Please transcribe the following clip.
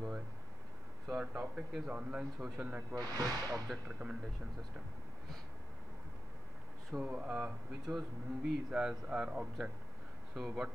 Goel. So our topic is online social network based object recommendation system. So we chose movies as our object. So what